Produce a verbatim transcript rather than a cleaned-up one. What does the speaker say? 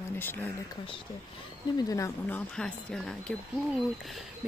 لاله کاشته. نمی‌دونم اونا هم هست یا نه، اگه بود.